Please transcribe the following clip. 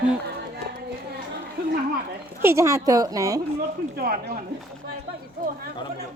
เพิ่งมาฮอดเลย พี่จะหาเจอไหน เพิ่งรถเพิ่งจอดเดี๋ยวหัน